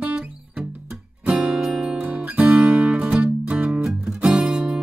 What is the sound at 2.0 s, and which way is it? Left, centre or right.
Music, right.